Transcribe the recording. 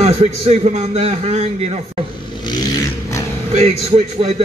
Nice big Superman there hanging off. Big switchblade there.